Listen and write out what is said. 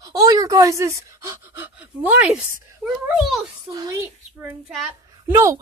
All your guys' lives. We were all asleep, Springtrap. No,